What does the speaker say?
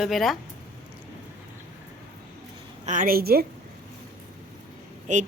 Aloe vera. আর এই যে এই।